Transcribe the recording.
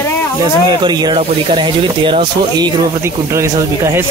लहसुन का एक और ये आपको दिखा रहे हैं जो कि 1301 रुपये प्रति क्विंटल के साथ बिका है।